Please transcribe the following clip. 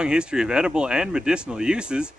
History of edible and medicinal uses.